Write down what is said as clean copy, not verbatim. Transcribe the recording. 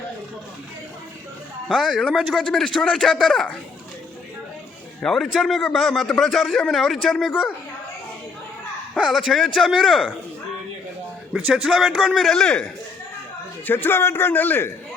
ఇళ్ళ మధ్యకి వచ్చి మీరు ఇష్టమైన చేస్తారా? ఎవరిచ్చారు మీకు మత ప్రచారం చేయమని? ఎవరిచ్చారు మీకు? అలా చేయొచ్చా మీరు? మీరు చర్చిలో పెట్టుకోండి, మీరు వెళ్ళి చర్చిలో పెట్టుకోండి వెళ్ళి.